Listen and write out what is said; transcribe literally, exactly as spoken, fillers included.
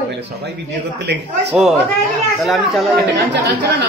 সবাই ভিডিও করতে লেগে। ও তাহলে আমি চালাই। গান চালান।